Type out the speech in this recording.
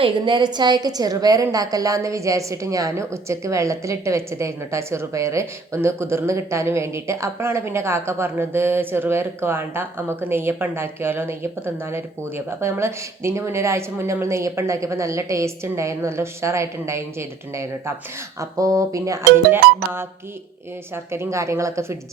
വൈകുന്നേര ചായക്ക് ചെറുപയർ ഉണ്ടാക്കല്ല എന്ന് വിചാരിച്ചിട്ട് ഞാൻ ഉച്ചയ്ക്ക് വെള്ളത്തിലിട്ട് വെച്ചതായിരുന്നു കേട്ടോ ചെറുപയർ ഒന്ന് കുതിർന്ന് കിട്ടാനും വേണ്ടിയിട്ട്. അപ്പോഴാണ് പിന്നെ കാക്ക പറഞ്ഞത് ചെറുപയർക്ക് വേണ്ട, നമുക്ക് നെയ്യപ്പം ഉണ്ടാക്കിയാലോ, നെയ്യപ്പം തിന്നാനൊരു പൂതി. അപ്പോൾ നമ്മൾ ഇതിന്റെ മുന്നേ ഒരാഴ്ച മുന്നേ നമ്മൾ നെയ്യപ്പം ഉണ്ടാക്കിയപ്പോൾ നല്ല ടേസ്റ്റ് ഉണ്ടായിരുന്നു, നല്ല ഉഷാറായിട്ടുണ്ടായിരുന്നു ചെയ്തിട്ടുണ്ടായിരുന്നു കേട്ടോ. അപ്പോൾ പിന്നെ അതിന്റെ ബാക്കി ശർക്കരയും കാര്യങ്ങളൊക്കെ ഫ്രിഡ്ജിൽ.